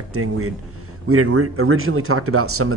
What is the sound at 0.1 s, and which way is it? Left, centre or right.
Speech, right.